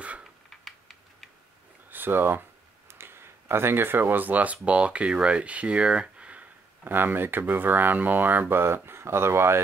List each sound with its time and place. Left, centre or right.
0.2 s typing: centre
1.9 s speech: right; by 6.4 s centre
6.8 s speech: right